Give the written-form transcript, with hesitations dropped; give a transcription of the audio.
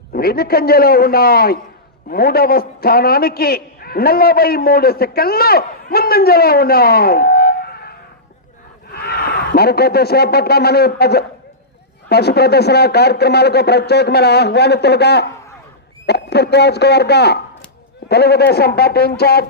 వెనుకంజలో ఉన్నాయి. మూడవ స్థానానికి 43 సెకండ్లు ముందంజలో ఉన్నాయి. మరికొద్ది సేపట్లో మన పశు ప్రదర్శన కార్యక్రమాలకు ప్రత్యేకమైన ఆహ్వానితులుగా నియోజకవర్గ తెలుగుదేశం పార్టీ ఇన్ఛార్జ్.